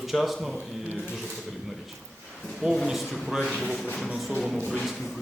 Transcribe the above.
Вчасно і дуже потрібна річ. Повністю проект було профінансовано Українським.